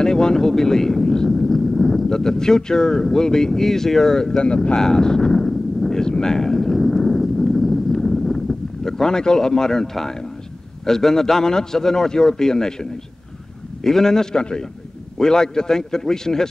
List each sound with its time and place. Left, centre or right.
0.0 s a man's voice: centre
4.4 s speech: left
4.7 s a sound: centre
10.9 s a man's voice: centre
13.8 s a man's voice: centre